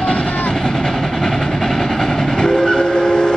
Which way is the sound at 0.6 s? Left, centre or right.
Centre.